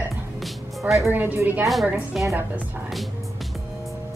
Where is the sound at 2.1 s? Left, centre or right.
Centre.